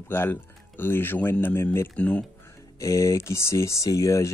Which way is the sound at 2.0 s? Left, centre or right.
Centre.